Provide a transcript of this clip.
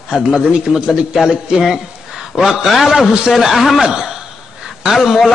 हज़रत मदनी के मुतल्लिक क्या लिखते हैं? वक़ाल हुसैन अहमद अल।